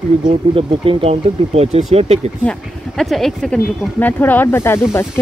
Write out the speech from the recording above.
You go to the booking counter to purchase your tickets. Yeah. अच्छा एक second रुको, मैं थोड़ा और बता दूं बस के।